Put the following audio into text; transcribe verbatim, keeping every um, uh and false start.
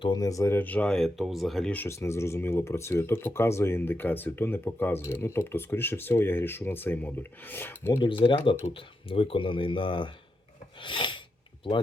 То не заряджає, то взагалі щось незрозуміло працює, то показує індикацію, то не показує. Ну, тобто, скоріше всього, я грішу на цей модуль. Модуль заряда тут виконаний на платі.